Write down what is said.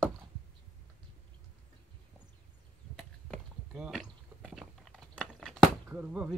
Така. Кървави.